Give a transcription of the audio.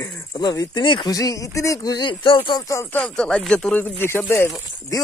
मतलब इतनी खुशी, इतनी खुशी। चल, चल, चल, चल, चल, आज तोरे इंजेक्शन दे।